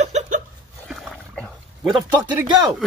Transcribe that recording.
Where the fuck did it go?